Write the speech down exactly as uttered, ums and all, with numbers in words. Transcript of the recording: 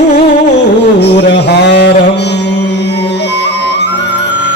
કેયુરહારમ.